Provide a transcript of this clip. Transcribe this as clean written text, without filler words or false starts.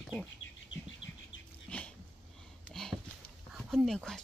혼내고.